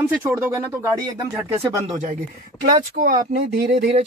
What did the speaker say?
से छोड़ दोगे ना तो गाड़ी एकदम झटके से बंद हो जाएगी। क्लच को आपने धीरे धीरे।